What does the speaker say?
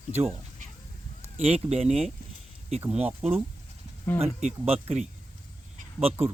જો એક બેને એક મોકળું અને એક બકરું.